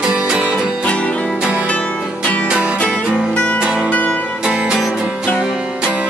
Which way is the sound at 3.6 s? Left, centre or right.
Centre.